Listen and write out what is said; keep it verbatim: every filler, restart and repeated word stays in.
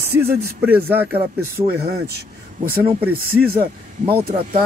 Precisa desprezar aquela pessoa errante. Você não precisa maltratar.